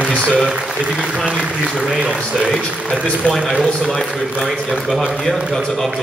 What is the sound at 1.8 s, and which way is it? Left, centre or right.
Speech, right.